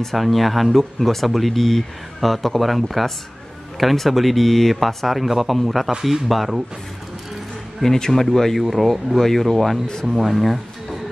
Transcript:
Misalnya handuk, nggak usah beli di toko barang bekas. Kalian bisa beli di pasar, nggak apa-apa murah tapi baru. Ini cuma 2 euro, 2 euroan semuanya.